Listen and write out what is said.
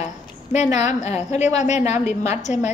แม่น้ำเขาเรียกว่าแม่น้ำลิมมัดใช่ไหม